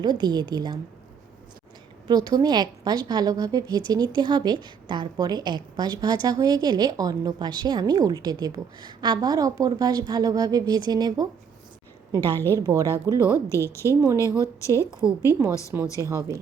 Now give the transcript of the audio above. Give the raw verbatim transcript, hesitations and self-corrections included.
দিয়ে দিলাম। প্রথমে এক পাশ ভালোভাবে ভেজে নিতে হবে, তারপরে এক পাশ ভাজা হয়ে গেলে অন্য পাশে আমি উল্টে দেব। আবার অপর পাশ ভালোভাবে ভেজে নেব। ডালের বড়াগুলো দেখেই মনে হচ্ছে খুবই মচমচে হবে।